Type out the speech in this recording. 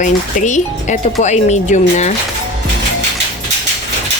3. Ito po ay medium na.